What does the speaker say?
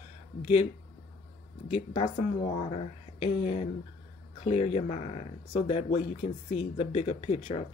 Get by some water and clear your mind so that way you can see the bigger picture of